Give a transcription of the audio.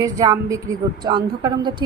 বেশ জাম বিক্রি করছে। অন্ধকারের মধ্যে ঠিক।